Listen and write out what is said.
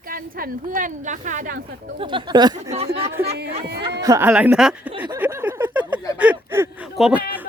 กันฉันเพื่อนราคาดังศัตรู อะไรนะ ความ